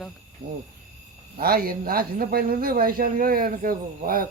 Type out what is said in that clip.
நான் சின்ன பையன்லேருந்து வயசானவங்க எனக்கு.